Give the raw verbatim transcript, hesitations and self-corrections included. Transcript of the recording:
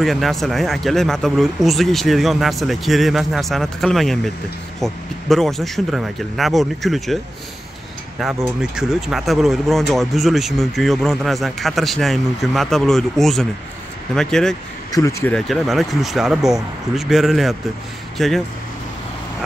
Turgan narsalarni, akalar, motoblok o'ziga ishlaydigan narsalar, kerak emas narsani tiqilmagan bu yerda. Xo'p, bir boshdan tushuntiraman, akalar. Наборный ключ i. Наборный ключ motoblokni biron joyi buzilishi mumkin yo bironta narsani qatirishlari mumkin motoblokni o'zini. Nima kerak? Ключ kerak, akalar. Mana ключ lari bor. Ключ berilyapti. Keyin.